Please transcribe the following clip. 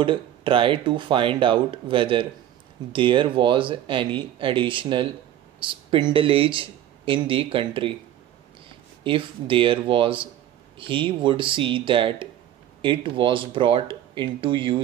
Would try to find out whether there was any additional spindleage in the country. If there was, he would see that it was brought into use.